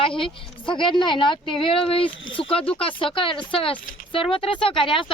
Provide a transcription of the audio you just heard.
आहे. सगळ्यांना आहे ना ते वेळोवेळी सुखदुःखात सर्वत्र सहकार्य असतात.